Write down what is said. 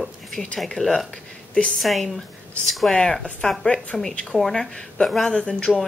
If you take a look, this same square of fabric from each corner, but rather than drawing